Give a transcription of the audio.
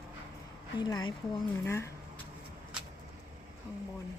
มีหลายพวงอยู่นะ ข้างบน